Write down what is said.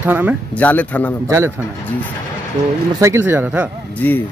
थाना में? जाले थाना में। जाले थाना। जी सर। तो ये मोटरसाइकिल से जा रहा था? जी।